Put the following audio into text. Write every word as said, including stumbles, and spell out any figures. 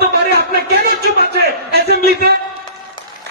পারে, আপনি কেন চুপ আছে অ্যাসেম্বলিতে?